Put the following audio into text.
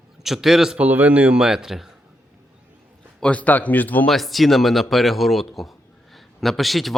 4,5 метри. Ось так між двома стінами на перегородку. Напишіть.